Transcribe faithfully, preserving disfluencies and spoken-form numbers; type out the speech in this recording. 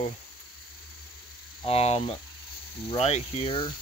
Um, right here.